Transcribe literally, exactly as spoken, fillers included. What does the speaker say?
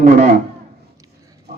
కూడా.